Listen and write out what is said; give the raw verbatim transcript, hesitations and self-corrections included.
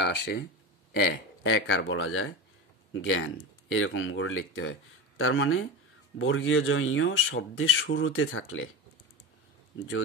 আসে, এ একার বলা যায়, জ্ঞান, এরকম করে লিখতে হয়। তার মানে বর্গীয় জয়ীয় শব্দের শুরুতে থাকলে। যদি।